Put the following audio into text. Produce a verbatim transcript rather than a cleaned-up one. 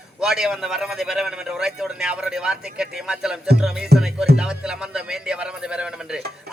ஓடிய வந்த வரமதை பெற வேண்டும் என்று உரைத்த உடனே அவருடைய வார்த்தை கேட்டு இமாச்சலம் சென்றோம். ஈசனை கோரி தவத்தில் அமர்ந்த வேண்டிய வரமதை பெற வேண்டும் என்று.